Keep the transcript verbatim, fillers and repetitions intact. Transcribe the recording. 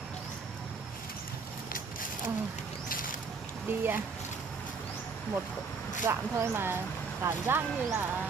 Ờ, đi một đoạn thôi mà cảm giác như là.